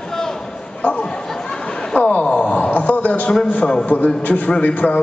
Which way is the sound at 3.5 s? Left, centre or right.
Centre.